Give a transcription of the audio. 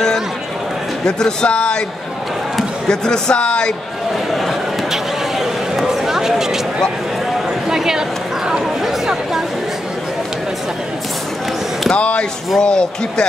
Get to the side. Get to the side. Come on, Caleb. Nice roll. Keep that.